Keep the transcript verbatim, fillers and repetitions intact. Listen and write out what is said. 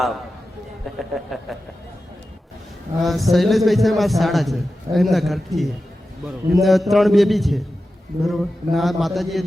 આ શૈલેષભાઈ છે, મારા શાળા છે, એમના ઘરથી. એમને ત્રણ બેબી છે, બરોબર. અને આ માતાજીએ.